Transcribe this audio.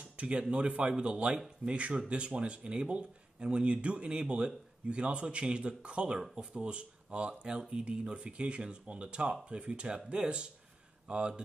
To get notified with a light, make sure this one is enabled. And when you do enable it, you can also change the color of those LED notifications on the top. So if you tap this, the